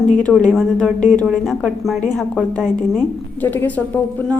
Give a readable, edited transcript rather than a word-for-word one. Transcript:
ಒಂದು ದೊಡ್ಡ ಈರುಳ್ಳಿನ ಕಟ್ ಮಾಡಿ ಹಾಕ್ಕೊಳ್ತಾ ಇದ್ದೀನಿ. ಜೊತೆಗೆ ಸ್ವಲ್ಪ ಉಪ್ಪನ್ನು.